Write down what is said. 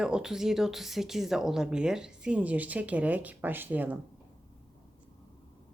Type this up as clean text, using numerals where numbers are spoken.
37-38 de olabilir. Zincir çekerek başlayalım.